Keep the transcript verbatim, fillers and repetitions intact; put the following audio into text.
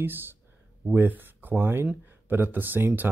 With Klein, but at the same time.